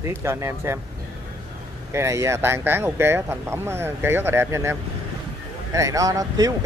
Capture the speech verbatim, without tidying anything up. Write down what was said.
Tiết cho anh em xem. Cây này tàn tán ok, thành phẩm cây rất là đẹp nha anh em. Cái này nó nó thiếu một.